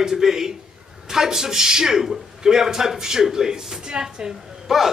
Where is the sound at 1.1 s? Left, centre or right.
Centre.